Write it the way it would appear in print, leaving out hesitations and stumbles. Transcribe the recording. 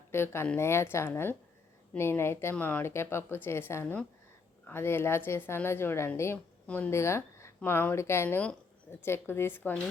To Kannayya channel. నేనైతే మామిడికాయ పప్పు చేశాను. అది ఎలా చేశానో చూడండి. ముందుగా మామిడికాయను చెక్కు తీసుకొని.